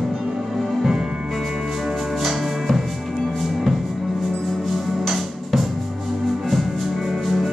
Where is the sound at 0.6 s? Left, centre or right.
Centre.